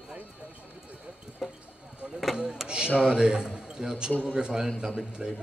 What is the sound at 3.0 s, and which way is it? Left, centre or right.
A man's voice, centre.